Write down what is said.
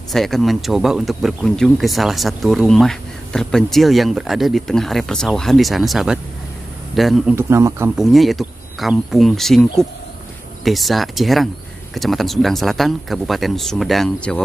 Saya akan mencoba untuk berkunjung ke salah satu rumah terpencil yang berada di tengah area persawahan di sana, sahabat. Dan untuk nama kampungnya yaitu Kampung Singkup, Desa Ciherang, Kecamatan Sumedang Selatan, Kabupaten Sumedang, Jawa